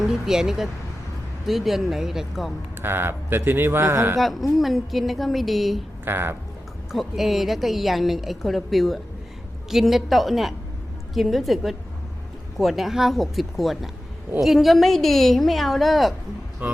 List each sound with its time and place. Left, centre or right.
0.1 s a woman's voice: centre
2.8 s speech: right
4.2 s a woman's voice: centre
6.1 s speech: right
6.9 s a woman's voice: centre
16.6 s speech: right